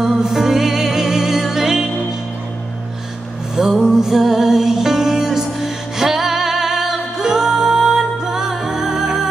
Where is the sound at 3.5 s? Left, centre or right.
Centre.